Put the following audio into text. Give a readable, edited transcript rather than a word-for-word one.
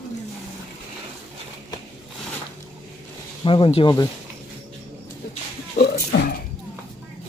Mana kunci mobil?